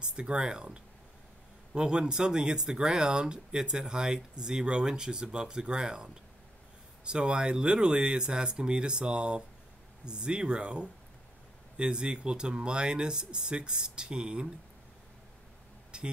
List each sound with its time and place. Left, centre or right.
0.0 s speech: centre
15.9 s speech: centre